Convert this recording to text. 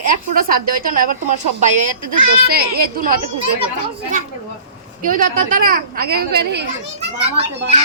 এক ফুটো সাথ দেয় তো না, এবার তোমার সব ভাই এতে দোষে এ দুনো হাতে খুঁজে কেউ দাঁতা তারা আগে আগে করে।